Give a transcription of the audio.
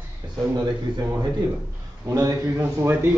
Esa es una descripción objetiva. Una descripción subjetiva.